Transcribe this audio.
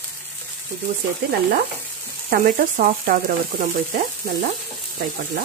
இதுவும் சேர்த்து நல்லா டொமேட்டோ சாஃப்ட் ஆகுற வரைக்கும் நம்ம இதை நல்லா ஃப்ரை பண்ணலாம்.